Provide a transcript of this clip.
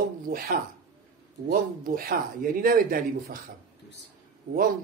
والضحى، والضحى يعني ناوي دالي مفخم.